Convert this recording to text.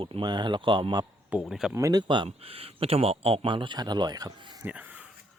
ดมาแล้วก็มาปลูกนะครับ ไม่นึกว่ามันจะบอกออกมารสชาติอร่อยครับ เนี่ย